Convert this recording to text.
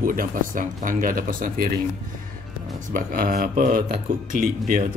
Dan pasang tangga dan pasang fairing. Sebab apa, takut klip dia tu.